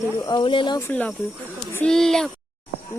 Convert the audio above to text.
ಅವಳೆಲ್ಲ full ಆಪುಂಡು, full.